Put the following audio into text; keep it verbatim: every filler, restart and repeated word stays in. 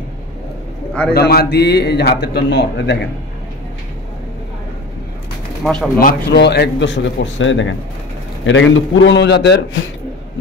আর এই মাদি, এই যে হাতেরটা নর, দেখেন। মাশাআল্লাহ, মাত্র এক দশকে পড়ছে। দেখেন, এটা কিন্তু পুরনো জাতের।